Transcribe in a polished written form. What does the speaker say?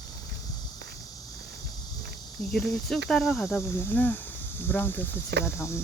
이 길을 쭉 따라가다 보면은 물왕저수지가 나옵니다.